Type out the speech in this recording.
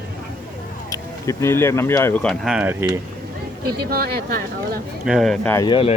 คลิปนี้เรียกน้ำย่อยไปก่อน 5 นาที คลิปที่พ่อแอบถ่ายเขาเหรอ เออ ถ่ายเยอะเลย